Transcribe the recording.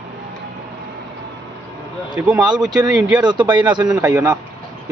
এগু মাল বুঝছো নি, ইন্ডিয়ার যত ভাইয়াইন আছইন খাইও না।